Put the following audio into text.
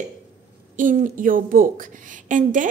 In your book, and that